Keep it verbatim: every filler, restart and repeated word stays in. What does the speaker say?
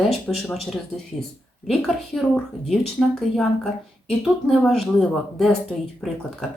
Теж пишемо через дефіс. Лікар-хірург, дівчина-киянка. І тут неважливо, де стоїть прикладка.